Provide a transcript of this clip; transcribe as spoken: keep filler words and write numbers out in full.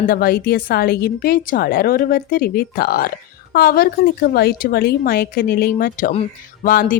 அந்த வைத்தியசாலையின் பேச்சாளர் ஒருவர் தெரிவித்தார். அவர்களுக்கு வயிற்று வலி, மயக்க நிலை மற்றும் வாந்தி.